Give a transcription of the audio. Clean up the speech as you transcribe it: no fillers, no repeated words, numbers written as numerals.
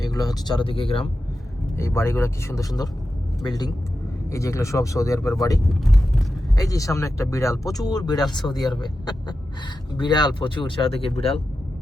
এগুলো হচ্ছে চারিদিকে গ্রাম। এই বাড়িগুলো কি সুন্দর সুন্দর বিল্ডিং। এই যেগুলো সব সৌদি আরবের বাড়ি। এই যে সামনে একটা বিড়াল, প্রচুর বিড়াল সৌদি আরবে, বিড়াল প্রচুর, চারিদিকে বিড়াল।